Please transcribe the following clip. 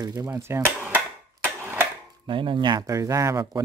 Thử cho bạn xem. Đấy là nhả tời ra và quấn.